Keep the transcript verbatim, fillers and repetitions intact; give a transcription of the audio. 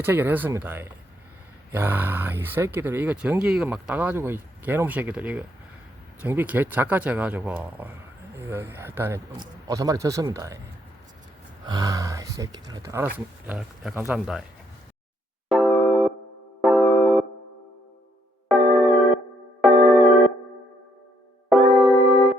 체결했습니다. 야, 이 새끼들 이거 전기 이거 막 따가지고 이 개놈 새끼들 이거 정비 개 작같이 해가지고 이거 했다니 어서 말이 졌습니다. 아, 이 새끼들 알았습니다. 야, 감사합니다.